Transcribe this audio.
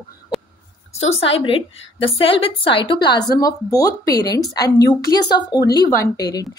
So cybrid, the cell with cytoplasm of both parents and nucleus of only one parent.